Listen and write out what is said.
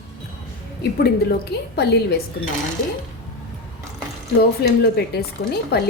ఇప్పుడు ఇందులోకి పల్లీలు వేసుకుందామండి. లో ఫ్లేమ్లో పెట్టేసుకొని పల్లీలు.